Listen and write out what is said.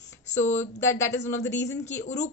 So that is one of the reason कि Uruk.